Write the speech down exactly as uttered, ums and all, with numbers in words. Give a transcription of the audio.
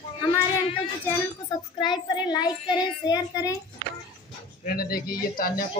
हमारे अंकल के चैनल को सब्सक्राइब करें, लाइक करें, शेयर करें। फ्रेंड देखिए ये तान्या को।